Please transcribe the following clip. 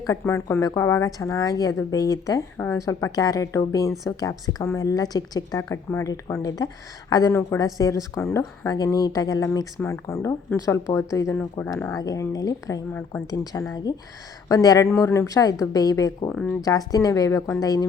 Cut ಮಾಡ್ಕೊಬೇಕು, ಆವಾಗ ಚೆನ್ನಾಗಿ ಅದು ಬೇಯುತ್ತೆ. ಸ್ವಲ್ಪ carrot, beans, capsicum ಎಲ್ಲ ಚಿಕ್ಕ ಚಿಕ್ಕದಾಗಿ ಕಟ್ ಮಾಡಿ ಇಟ್ಕೊಂಡಿದ್ದೆ, ಅದನ್ನು ಕೂಡ ಸೇರಿಸ್ಕೊಂಡು ಹಾಗೆ ನೀಟಾಗೆಲ್ಲ ಮಿಕ್ಸ್ ಮಾಡಿಕೊಂಡು ಒಂದು ಸ್ವಲ್ಪ ಹೊತ್ತು ಇದನ್ನು ಕೂಡ ಹಾಗೆ ಎಣ್ಣೆಲಿ ಫ್ರೈ ಮಾಡ್ಕೊತೀನಿ ಚೆನ್ನಾಗಿ. ಒಂದು 2-3 ನಿಮಿಷ ಇದು ಬೇಯಬೇಕು, ಜಾಸ್ತಿನೇ ಬೇಯಬೇಕು, ಒಂದು 5.